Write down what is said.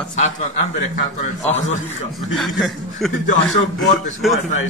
70, emberek 75%-a. Ide a sok bort és majd te is.